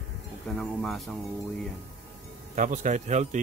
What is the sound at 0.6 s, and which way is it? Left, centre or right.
Speech, centre.